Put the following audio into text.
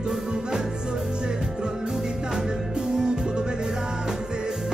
Torno verso il centro, all'unità del tutto, dove le razze.